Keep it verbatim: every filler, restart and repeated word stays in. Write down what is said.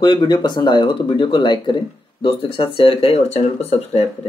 कोई वीडियो पसंद आया हो तो वीडियो को लाइक करें, दोस्तों के साथ शेयर करें और चैनल को सब्सक्राइब करें।